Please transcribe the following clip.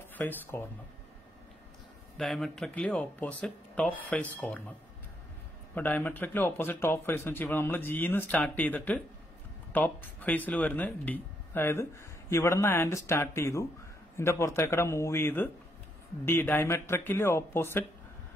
Face corner, diametrically opposite top face corner. അപ്പോൾ diametrically opposite top face എന്ന് വെച്ചാൽ ഇവിടെ നമ്മൾ ജീന്ന് സ്റ്റാർട്ട് ചെയ്തിട്ട് ടോപ്പ് ഫേസിൽ വരുന്നത് ഡി. അതായത് ഇവിടെ നിന്ന് ആൻഡ് സ്റ്റാർട്ട് ചെയ്തു, ഇതിന്റെ പുറത്തേക്കടെ മൂവ് ചെയ്ത് D, diametrically opposite.